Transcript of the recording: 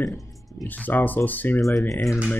Which is also simulating anime.